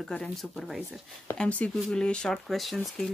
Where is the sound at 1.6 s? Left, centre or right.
Left.